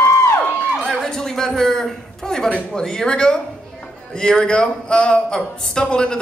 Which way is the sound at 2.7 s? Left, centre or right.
Centre.